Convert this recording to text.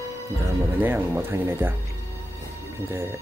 Hwnkhe amo bagwi ang ma thangwi nai ta. Hwnkhe.